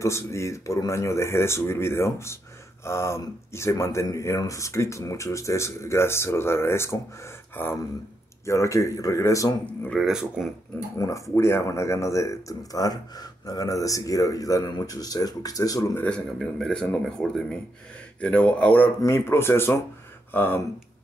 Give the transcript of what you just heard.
Y por un año dejé de subir videos y se mantenieron suscritos muchos de ustedes, gracias, se los agradezco. Y ahora que regreso, regreso con una furia, una ganas de triunfar, una ganas de seguir ayudando a muchos de ustedes, porque ustedes solo merecen, amigos, merecen lo mejor de mí. De nuevo, ahora mi proceso.